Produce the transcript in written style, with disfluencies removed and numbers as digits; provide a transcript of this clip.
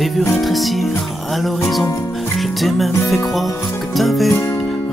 T'ai vu rétrécir à l'horizon, je t'ai même fait croire que t'avais.